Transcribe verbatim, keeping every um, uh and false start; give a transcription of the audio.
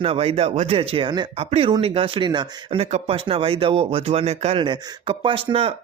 વાયદા વધે છે અને આપણી રૂની ગાંસડીના અને કપાસના વાયદાઓ વધવાને કારણે કપાસના.